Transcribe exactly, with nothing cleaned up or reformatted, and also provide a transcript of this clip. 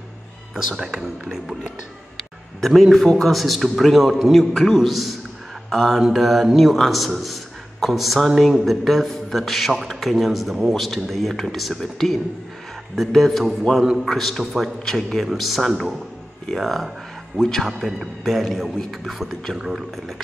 That's what I can label it. The main focus is to bring out new clues and uh, new answers concerning the death that shocked Kenyans the most in the year twenty seventeen, the death of one Christopher Chege Msando, yeah, which happened barely a week before the general election.